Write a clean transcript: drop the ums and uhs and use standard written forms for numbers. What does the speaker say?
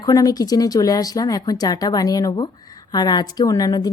এখন আমি কিচেনে চলে আসলাম, এখন চাটা বানিয়ে নেবো। আর আজকে অন্যান্য দিন।